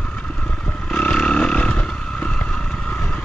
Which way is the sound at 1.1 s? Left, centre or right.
Centre.